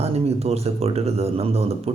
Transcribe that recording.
ನಾನು ನಿಮಗೆ ತೋರ್ಸಕ್ಕೆ ಹೊರಟಿರೋದು ನಮ್ಮದು ಒಂದು.